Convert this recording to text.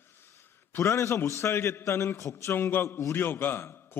불안해서 못 살겠다는 걱정과 우려가